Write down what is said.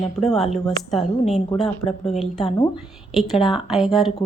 వాళ్ళు వస్తారు. నేను కూడా అప్పుడప్పుడు వెళ్తాను. ఇక్కడ అయ్యగారు.